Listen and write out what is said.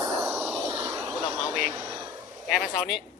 ผู้รับเหมาเอง แกมาเสาร์นี้